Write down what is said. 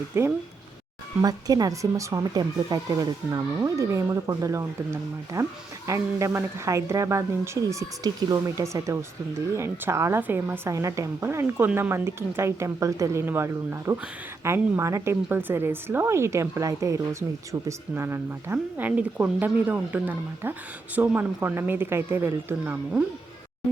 అయితే మత్స్య నరసింహస్వామి టెంపుల్కి అయితే వెళ్తున్నాము. ఇది వేములకొండలో ఉంటుందన్నమాట. అండ్ మనకి హైదరాబాద్ నుంచి ఇది 60 కిలోమీటర్స్ అయితే వస్తుంది. అండ్ చాలా ఫేమస్ అయిన టెంపుల్. అండ్ కొంతమందికి ఇంకా ఈ టెంపుల్ తెలియని వాళ్ళు ఉన్నారు. అండ్ మన టెంపుల్ సిరీస్లో ఈ టెంపుల్ అయితే ఈరోజు మీకు చూపిస్తున్నాను అనమాట. అండ్ ఇది కొండ మీద ఉంటుందన్నమాట. సో మనం కొండ మీదకి అయితే వెళ్తున్నాము.